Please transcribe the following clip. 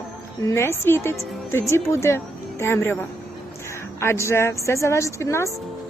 Не світить, тоді буде темрява. Адже все залежить від нас.